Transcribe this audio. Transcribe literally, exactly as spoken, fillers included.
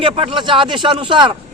पाटलाच्या आदेशानुसार.